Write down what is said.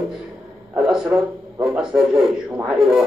الأسرى هم أسرى الجيش، هم عائلة.